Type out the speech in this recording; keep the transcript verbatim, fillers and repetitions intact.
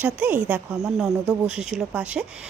সাথে এই দেখো আমার ননদও বসেছিল পাশে।